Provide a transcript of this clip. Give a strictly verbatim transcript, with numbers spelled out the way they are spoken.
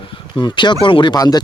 음, 피아골은 우리 반대.